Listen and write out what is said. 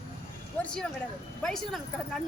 ஒரு சீரும் கிடையாது. பைசிக்கல் நாங்கள்.